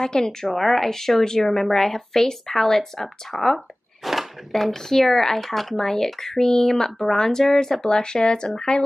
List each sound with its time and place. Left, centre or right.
0.0 s speech: centre
0.6 s speech: centre
4.0 s a sound: centre
4.5 s speech: centre; by 8.8 s left